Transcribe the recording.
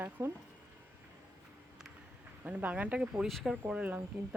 এখন মানে বাগানটাকে পরিষ্কার করলাম, কিন্তু।